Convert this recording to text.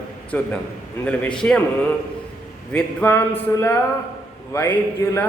చూద్దాం. ఇందులో విషయము విద్వాంసుల వైద్యుల.